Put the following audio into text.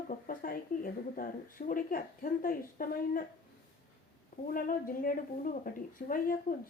గొప్ప స్థాయికి ఎదుగుతారు. శివుడికి అత్యంత ఇష్టమైన పూలలో జిల్లేడు పూలు ఒకటి. శివయ్యకు.